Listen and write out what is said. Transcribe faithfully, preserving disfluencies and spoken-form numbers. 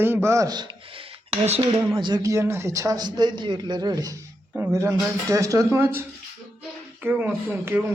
અહીં બહાર રસોડામાં જગ્યા નથી, છાશ દઈ દઈએ એટલે રેડી. વિરનભાઈ, ટેસ્ટ હતું આજ? કેવું હતું, કેવું?